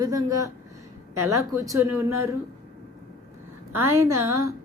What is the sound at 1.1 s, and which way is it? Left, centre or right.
Speech, right.